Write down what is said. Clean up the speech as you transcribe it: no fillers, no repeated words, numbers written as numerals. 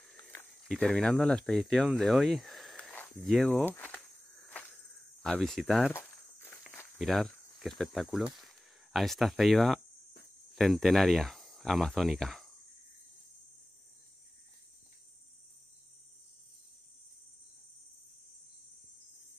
Y terminando la expedición de hoy, llego a visitar, mirar qué espectáculo, a esta ceiba centenaria amazónica.